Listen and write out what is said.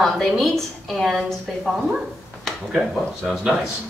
They meet and they fall in love. Okay, well, sounds nice.